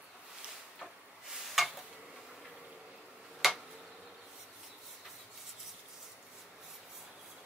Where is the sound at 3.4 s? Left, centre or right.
Centre.